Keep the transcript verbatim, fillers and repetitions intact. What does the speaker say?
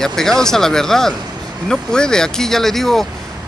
Apegados a la verdad. No puede, aquí ya le digo,